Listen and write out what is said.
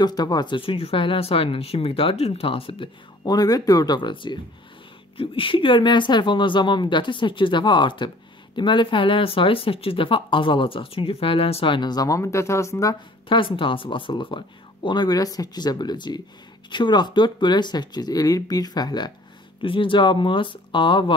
4 dəfə artacaq. Çünki fəhlənin sayı ilə işin miqdarı düz mütənasibdir. Ona görə 4-ə vuracağıq. İşi görməyə sərf olunan zaman müddəti 8 dəfə artıb. Deməli, fəhlənin sayı 8 dəfə azalacaq. Çünki fəhlənin sayı ilə zaman müddəti arasında tərs mütənasib asılılıq var. Ona görə 8-ə böləcəyik. 2 vuraq 4 bölək 8 eləyir 1 fəhlə. Düzgün cavabımız A.